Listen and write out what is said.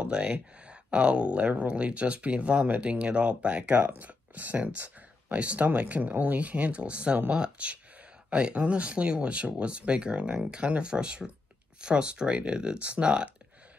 Day, I'll literally just be vomiting it all back up, since my stomach can only handle so much. I honestly wish it was bigger, and I'm kind of frustrated it's not.